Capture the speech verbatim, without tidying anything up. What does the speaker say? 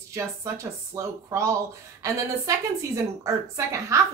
Just such a slow crawl. And then the second season, or second half